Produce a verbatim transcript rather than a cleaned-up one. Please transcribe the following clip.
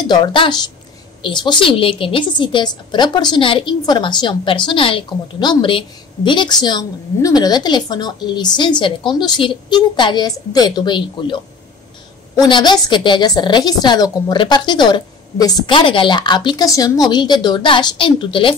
DoorDash. Es posible que necesites proporcionar información personal como tu nombre, dirección, número de teléfono, licencia de conducir y detalles de tu vehículo. Una vez que te hayas registrado como repartidor, descarga la aplicación móvil de DoorDash en tu teléfono.